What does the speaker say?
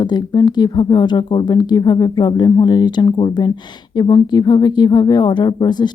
দেখবেন, কিভাবে অর্ডার করবেন, কিভাবে প্রবলেম হলে রিটার্ন করবেন এবং কিভাবে কিভাবে অর্ডার প্রসেস।